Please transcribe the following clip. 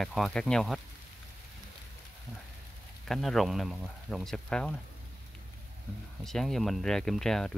Hoa khác nhau hết. Cánh nó rụng này mọi người, rụng sắc pháo này. Sáng giờ mình ra kiểm tra.